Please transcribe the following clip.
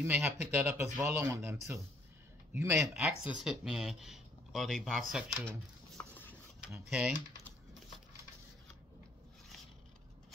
You may have picked that up as well on them too. You may have asked this hitman, are they bisexual? Okay.